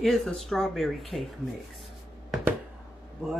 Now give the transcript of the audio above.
Is a strawberry cake mix, but